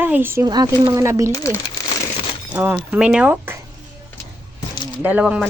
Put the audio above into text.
Guys, yung aking mga nabili. Oh, manok. Ayan, dalawang manok.